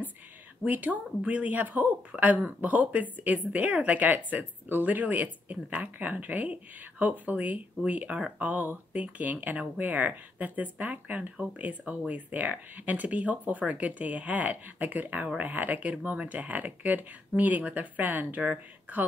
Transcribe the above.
We don't really have hope. Hope is there. Like it's literally, it's in the background, right? Hopefully we are all thinking and aware that this background hope is always there. And to be hopeful for a good day ahead, a good hour ahead, a good moment ahead, a good meeting with a friend or